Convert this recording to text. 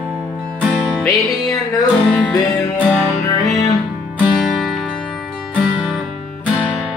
Baby, I know you've been wondering.